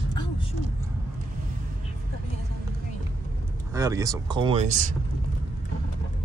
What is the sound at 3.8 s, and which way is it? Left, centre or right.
Speech, centre.